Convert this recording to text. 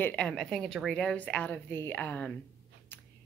Get a thing of Doritos out of the